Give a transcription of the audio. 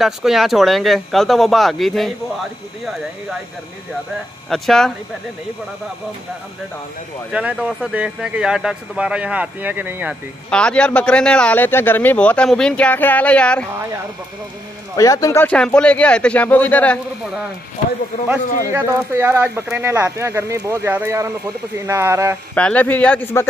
Ducks को यहाँ छोड़ेंगे, कल तो वो भाग गई थी। नहीं, वो आज खुद ही आ जाएंगे, आज गर्मी ज्यादा है। अच्छा। पानी पहले नहीं पड़ा था, अब हमने डालना है तो आ जाएंगे। चलें दोस्तों देखते हैं कि यार डक्स दोबारा यहाँ आती हैं कि नहीं आती। आज यार बकरे नहला लेते हैं, गर्मी बहुत है। मुबीन क्या ख्याल है यार? हाँ यार बकरों को मैंने और यार तुम कल शैम्पू लेके आए थे, शैम्पू किधर है? उधर पड़ा है। आज बकरों को नहला बस ठीक है लेते हैं। दोस्तों यार आज बकरे नहलाते हैं, गर्मी बहुत ज्यादा यार, हमें खुद पसीना आ रहा है। पहले फिर यार किस बकरे